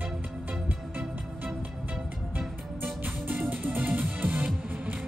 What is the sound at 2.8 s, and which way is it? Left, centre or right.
Music, right.